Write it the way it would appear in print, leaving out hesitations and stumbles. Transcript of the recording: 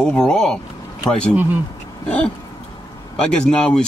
Overall pricing, I guess now we